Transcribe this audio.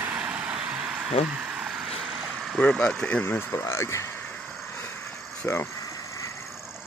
Well, we're about to end this vlog. So.